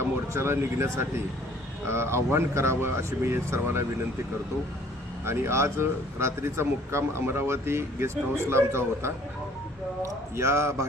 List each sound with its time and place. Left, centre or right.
0.0 s speech: right
5.2 s speech: right